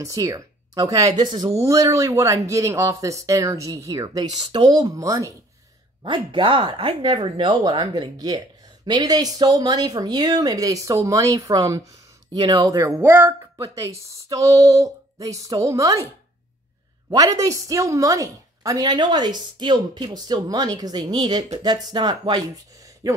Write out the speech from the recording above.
Here. Okay, this is literally what I'm getting off this energy here. They stole money. My God, I never know what I'm going to get. Maybe they stole money from you. Maybe they stole money from, you know, their work, but they stole money. Why did they steal money? I mean, I know why people steal money because they need it, but that's not why you don't.